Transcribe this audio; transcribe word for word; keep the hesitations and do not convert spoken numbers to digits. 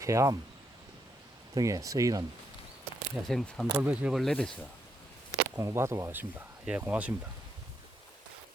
폐암 등에 쓰이는 야생 산돌배실벌레에 대해서 공부하도록 하겠습니다. 예, 고맙습니다.